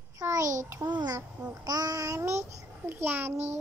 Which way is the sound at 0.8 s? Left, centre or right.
Right.